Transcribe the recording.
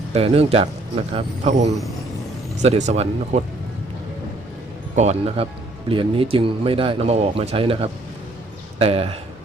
แต่เนื่องจากนะครับพระองค์ เสด็จสวรรคต ก่อนนะครับ เหรียญนี้จึงไม่ได้นำมาออกมาใช้นะครับ แต่